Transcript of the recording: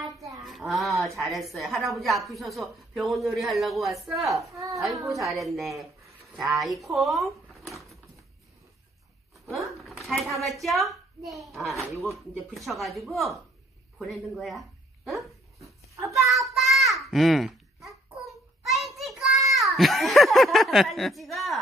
아, 잘했어요. 할아버지 아프셔서 병원 놀이 하려고 왔어? 아이고, 잘했네. 자, 이 콩. 응? 잘 담았죠? 네. 아, 이거 이제 붙여가지고 보내는 거야. 응? 아빠, 아빠! 응. 아, 콩 빨리 찍어! 빨리 찍어.